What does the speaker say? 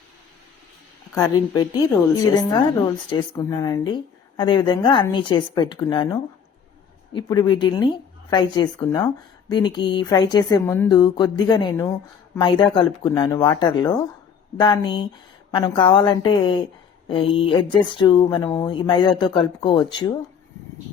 కర్రీని పెట్టి రోల్స్ ఈ విధంగా రోల్స్ చేసుకుంటున్నానండి. అదేవిధంగా అన్నీ చేసి పెట్టుకున్నాను. ఇప్పుడు వీటిల్ని ఫ్రై చేసుకుందాం. దీనికి ఫ్రై చేసే ముందు కొద్దిగా నేను మైదా కలుపుకున్నాను వాటర్లో. దాన్ని మనం కావాలంటే ఈ అడ్జస్ట్ మనము ఈ మైదాతో కలుపుకోవచ్చు.